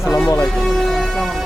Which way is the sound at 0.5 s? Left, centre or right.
Centre.